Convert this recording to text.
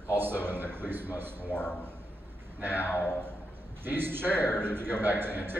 also in the Klismos form. Now, these chairs, if you go back to antiquity,